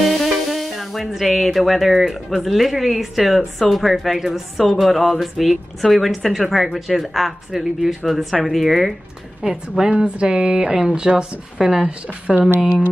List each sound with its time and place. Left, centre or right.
0.2 s music: centre
2.2 s speech: centre
9.4 s a woman's voice: centre
12.3 s a woman's voice: centre